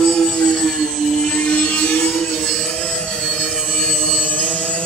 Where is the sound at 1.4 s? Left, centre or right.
Left.